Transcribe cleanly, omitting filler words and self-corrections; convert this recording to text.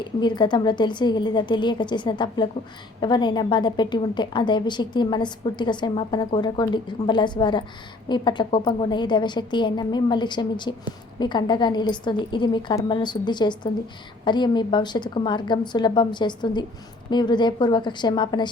మీరు గతంలో తెలిసి లేదా తెలియక చేసిన తప్పులకు ఎవరైనా బాధ పెట్టి ఉంటే ఆ దైవశక్తిని మనస్ఫూర్తిగా క్షమాపణ కోరుకోండి. కుంభరాశి వారా, మీ పట్ల కోపంగా ఉన్న ఏ దైవశక్తి అయినా మిమ్మల్ని క్షమించి మీకు అండగా నిలుస్తుంది. ఇది మీ కర్మలను శుద్ధి చేస్తుంది మరియు మీ భవిష్యత్తుకు మార్గం సులభం చేస్తుంది. మీ హృదయపూర్వక క్షమాపణ.